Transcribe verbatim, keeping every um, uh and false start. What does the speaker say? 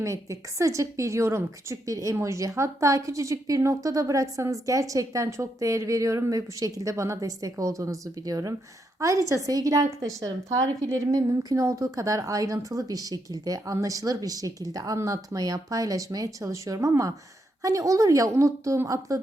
Kıymetli kısacık bir yorum, küçük bir emoji, hatta küçücük bir nokta da bıraksanız gerçekten çok değer veriyorum ve bu şekilde bana destek olduğunuzu biliyorum. Ayrıca sevgili arkadaşlarım, tariflerimi mümkün olduğu kadar ayrıntılı bir şekilde, anlaşılır bir şekilde anlatmaya, paylaşmaya çalışıyorum ama hani olur ya unuttuğum, atladığım